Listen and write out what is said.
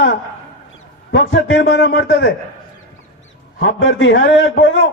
ಪಕ್ಷ ತೀರ್ಮಾನ ಮಾಡ್ತದೆ. ಅಭ್ಯರ್ಥಿ ಯಾರೇ ಆಗ್ಬೋದು.